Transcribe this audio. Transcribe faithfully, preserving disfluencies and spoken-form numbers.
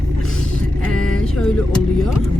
Ee, şöyle oluyor.